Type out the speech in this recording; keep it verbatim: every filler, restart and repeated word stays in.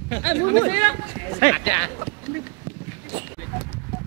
អេមួយមួយ អាចា។